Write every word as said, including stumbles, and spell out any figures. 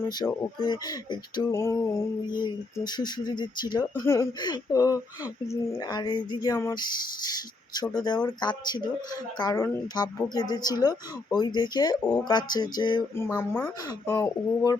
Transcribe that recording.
এসে ওকে একটু ইয়ে সুড়সুড়ি দিচ্ছিল। ও আর এইদিকে আমার ছোটো দেওর কাঁদছিল, কারণ ভাব্য কেঁদেছিল, ওই দেখে ও কাঁদছে যে মাম্মা ও ওর।